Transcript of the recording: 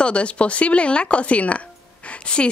Todo es posible en la cocina. Sí.